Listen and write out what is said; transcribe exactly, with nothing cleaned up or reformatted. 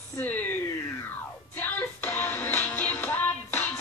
Don't stop, make it pop.